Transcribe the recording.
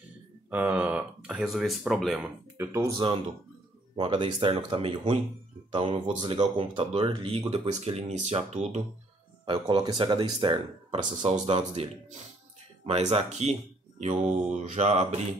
a resolver esse problema. Eu estou usando um HD externo que está meio ruim, então eu vou desligar o computador, ligo depois que ele iniciar tudo, aí eu coloco esse HD externo para acessar os dados dele. Mas aqui eu já abri.